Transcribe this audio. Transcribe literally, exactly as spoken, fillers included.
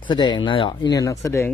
แสดงนะอ่ะอีเนี่ยนักแสดง。